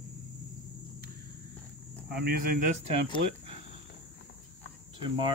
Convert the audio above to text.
I'm using this template to mark.